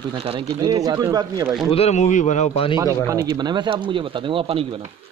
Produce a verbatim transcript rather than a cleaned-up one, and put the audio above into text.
पूछना चाह रहे हैं कि जो लोग आते हैं बात नहीं है भाई, उधर मूवी बनाओ, पानी का बनाओ, पानी की बनाए। वैसे आप मुझे बता दें, वो पानी की बनाओ।